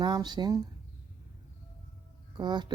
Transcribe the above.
Singh, caste.